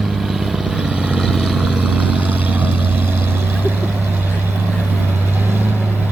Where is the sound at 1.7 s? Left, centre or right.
Right.